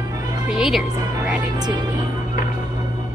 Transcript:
Creators of Ratatouille.